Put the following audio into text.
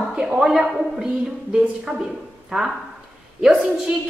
Porque olha o brilho deste cabelo, tá? Eu senti